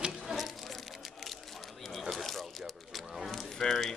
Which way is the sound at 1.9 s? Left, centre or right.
Centre.